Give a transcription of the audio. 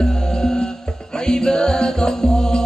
عباد الله.